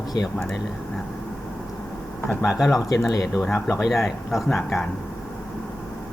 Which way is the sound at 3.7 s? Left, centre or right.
Centre.